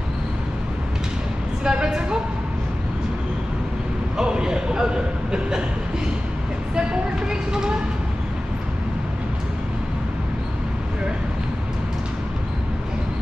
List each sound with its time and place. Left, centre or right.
1.6 s vehicle: right
4.2 s a sound: right
7.2 s vehicle: centre